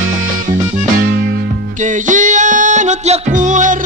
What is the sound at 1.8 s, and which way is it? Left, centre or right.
Music, right.